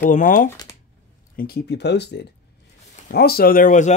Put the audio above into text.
Pull them all and keep you posted. Also, there was